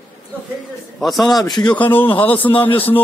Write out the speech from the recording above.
Hasan abi şu Gökhanoğlu'nun halasının amcasının.